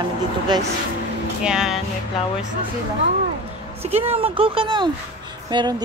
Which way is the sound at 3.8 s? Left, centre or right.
Right.